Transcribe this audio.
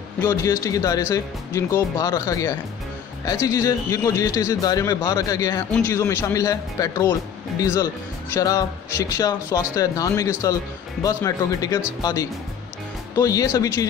जो जीएसटी के दायरे से जिनको बाहर रखा गया है। ऐसी चीज़ें जिनको जीएसटी से दायरे में बाहर रखा गया है उन चीज़ों में शामिल है पेट्रोल, डीजल, शराब, शिक्षा, स्वास्थ्य, धार्मिक स्थल, बस, मेट्रो की टिकट्स आदि। तो ये सभी चीज़ें।